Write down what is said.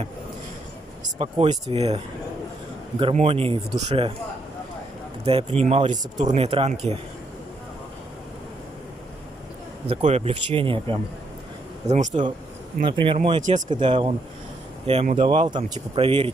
Спокойствия, гармонии в душе, когда я принимал рецептурные транки. Такое облегчение прям. Потому что, например, мой отец, когда я ему давал там, типа, проверить.